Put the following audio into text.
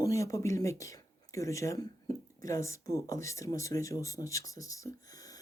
Onu yapabilmek göreceğim. Biraz bu alıştırma süreci olsun açıkçası.